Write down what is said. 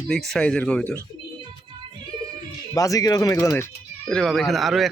Big সাইজের কবুতর। বাজি কিরকম এগুলানের? রে বাবা, এখানে আরো।